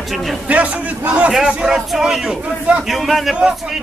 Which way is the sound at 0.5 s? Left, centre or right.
Centre.